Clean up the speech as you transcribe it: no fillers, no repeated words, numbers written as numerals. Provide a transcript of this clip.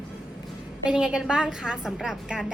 เป็นยังไงกันบ้างคะสำหรับการ